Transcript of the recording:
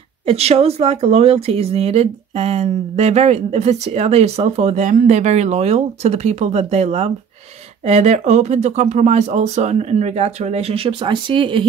It shows like loyalty is needed, and they're very, if it's either yourself or them, they're very loyal to the people that they love. They're open to compromise also in regard to relationships. I see.